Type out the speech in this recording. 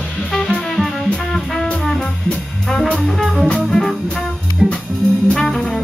(no speech)